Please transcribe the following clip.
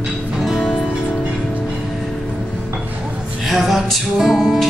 Have I told